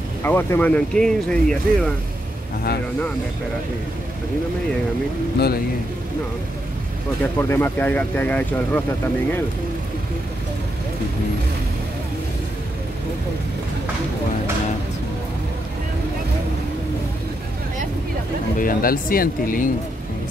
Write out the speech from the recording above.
A vos te mandan 15 y así va. Ajá. Pero no, hombre, pero así no me llega a mí. No le llega. No, porque es por demás que haya hecho el roster también él. Voy a andar 100 tilín.